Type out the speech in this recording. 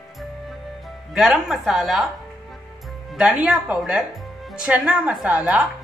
கரம் மசாலா, தனியா பவுடர், சன்னா மசாலா.